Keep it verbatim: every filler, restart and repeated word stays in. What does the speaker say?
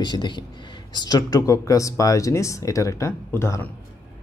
বেশি দেখি। স্ট্রেপ্টোকক্কাস পায়োজেনিস এটার একটা উদাহরণ।